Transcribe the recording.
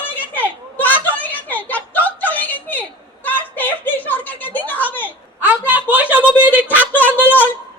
চলে গেছে, পা চলে গেছে, যার চোখ চলে গেছে, তার সেফটি সরকারকে দিতে হবে। আমরা বৈষম্য বিরোধী ছাত্র আন্দোলন।